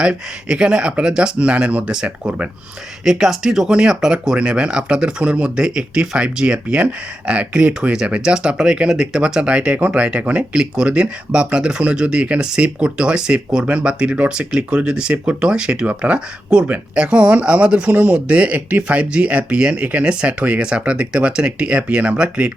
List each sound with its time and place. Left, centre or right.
0.0 s speech: centre
3.0 s speech: centre; by 10.4 s right
10.5 s speech: centre